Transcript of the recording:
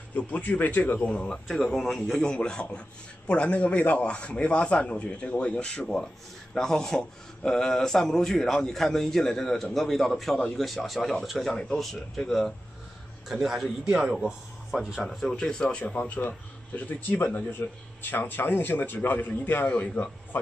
就不具备这个功能了，这个功能你就用不了了，不然那个味道啊没法散出去。这个我已经试过了，然后散不出去，然后你开门一进来，这个整个味道都飘到一个小小小的车厢里都是，这个肯定还是一定要有个换气扇的。所以我这次要选房车，这是最基本的，就是强硬性的指标，就是一定要有一个换。